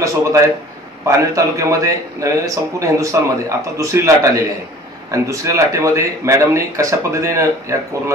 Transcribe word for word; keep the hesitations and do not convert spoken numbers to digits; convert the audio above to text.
सोबत आहेत. पारनेर तालुक्यामध्ये नव्हे, संपूर्ण हिंदुस्थानमध्ये आता दुसरी लाट आलेली आहे आणि दुसऱ्या लाटेमध्ये मॅडमनी कशा पद्धतीनं या कोरोना.